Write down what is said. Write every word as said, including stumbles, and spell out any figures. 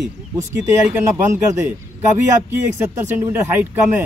उसकी तैयारी करना बंद कर दे। कभी आपकी एक सत्तर सेंटीमीटर हाइट कम है।